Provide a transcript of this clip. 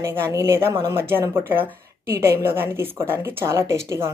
కానీ లేదా మనం మధ్యాహ్నం పూట టీ టైంలో కానీ తీసుకోవడానికి చాలా టేస్టీగా.